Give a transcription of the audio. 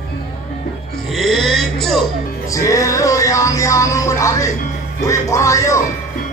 Itu sira Hyang Hyang Betari Wipraya.